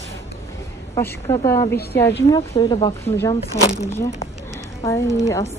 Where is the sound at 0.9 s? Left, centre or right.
Centre.